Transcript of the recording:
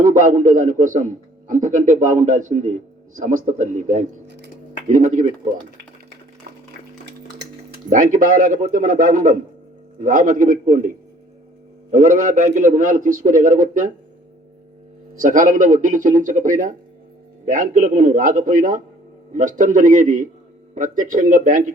బాగుండే దానికోసం అంతకంటే బాగుండాల్సింది సంస్థ తల్లి బ్యాంక్. ఇది మతికి పెట్టుకోవాలి. బ్యాంకు బాగాలేకపోతే మనం బాగుండం. బాగా మతికి పెట్టుకోండి. ఎవరైనా బ్యాంకులో రుణాలు తీసుకొని ఎగరగొట్టినా, సకాలంలో వడ్డీలు చెల్లించకపోయినా, బ్యాంకులకు మనం రాకపోయినా నష్టం జరిగేది ప్రత్యక్షంగా బ్యాంకు.